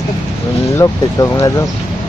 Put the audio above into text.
Lopez o mga do.